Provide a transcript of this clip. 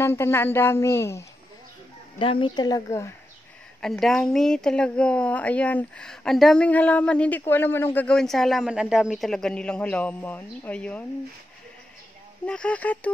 Na ang dami. Dami talaga. Ang dami talaga. Ayan. Ang daming halaman. Hindi ko alam anong gagawin sa halaman. Ang dami talaga nilang halaman. Ayan. Nakakatuwa.